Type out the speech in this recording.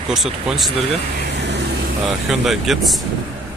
Көрсөтүп коеюн сиздерге. Hyundai Getz.